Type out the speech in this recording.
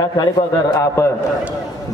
खिलाड़ी को अगर आप।